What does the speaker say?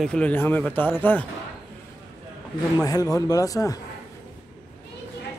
देख लो, जहाँ मैं बता रहा था जो महल बहुत बड़ा सा।